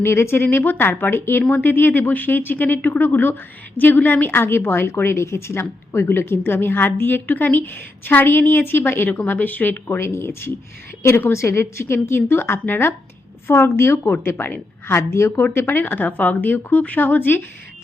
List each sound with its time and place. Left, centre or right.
0.0 s a woman's voice: left
1.5 s a woman's voice: left
4.9 s a woman's voice: left
10.0 s a woman's voice: left
14.0 s a woman's voice: left
15.5 s a woman's voice: left